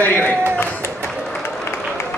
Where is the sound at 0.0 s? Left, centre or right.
Left.